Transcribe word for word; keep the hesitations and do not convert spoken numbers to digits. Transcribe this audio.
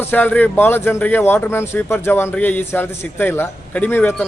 Salary ಭಾಳ ಜನರಿಗೆ, water man, sweeper ಜವಾನರಿಗೆ ಈ ಸ್ಯಾಲ್ರಿ ಸಿಗ್ತಾ ಇಲ್ಲ, ಕಡಿಮೆ ವೇತನ.